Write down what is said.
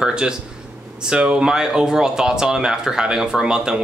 Purchase. So my overall thoughts on them after having them for a month and